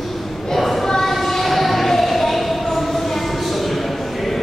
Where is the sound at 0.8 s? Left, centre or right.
Centre.